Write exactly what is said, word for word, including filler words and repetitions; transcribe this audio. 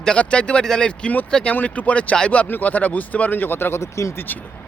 দেখাতে চাইতে পারি, তাহলে এর কিমতটা কেমন একটু পরে চাইবো, আপনি কথাটা বুঝতে পারবেন যে কথাটা কত কিমতি ছিল।